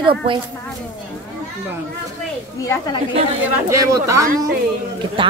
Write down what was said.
Pues. Mira hasta la que Ya votamos. ¿Qué tal?